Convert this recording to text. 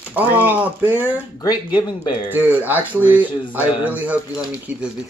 Oh, bear? Great Giving Bear. Dude, actually, I really hope you let me keep this because